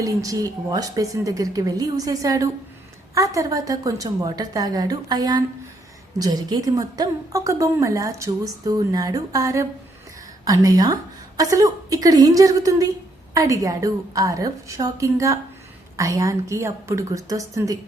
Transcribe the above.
Wash basin దగ్గరికి వెళ్ళి ఊసేశాడు. ఆ తర్వాత కొంచెం వాటర్ తాగాడు అయాన్. జరిగేది మొత్తం ఒక బొమ్మలా చూస్తూ ఉన్నాడు ఆరవ్. అన్నయ్య, అసలు ఇక్కడ ఏం జరుగుతుంది? అడిగాడు ఆరవ్ షాకింగ్గా. అయాన్కి అప్పుడు గుర్తొస్తుంది.